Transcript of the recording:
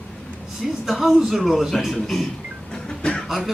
Siz daha huzurlu olacaksınız.